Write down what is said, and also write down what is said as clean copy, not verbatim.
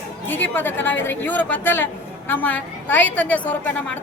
ಗೀಗಿ ಪದ ಕಲಾವಿದರು. ಇವ್ರ ಬದ್ದಲ ನಮ್ಮ ತಾಯಿ ತಂದೆ ಸ್ವರೂಪ ನಮ್ಮ.